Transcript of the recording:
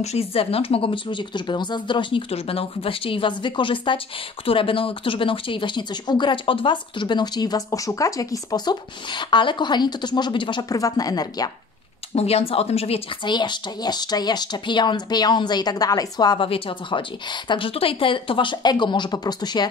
Przyjść z zewnątrz, mogą być ludzie, którzy będą zazdrośni, którzy będą chcieli was wykorzystać, którzy będą chcieli właśnie coś ugrać od was, którzy będą chcieli was oszukać w jakiś sposób, ale kochani, to też może być wasza prywatna energia. Mówiąca o tym, że wiecie, chcę jeszcze, jeszcze, jeszcze, pieniądze, pieniądze i tak dalej, sława, wiecie, o co chodzi. Także tutaj to wasze ego może po prostu się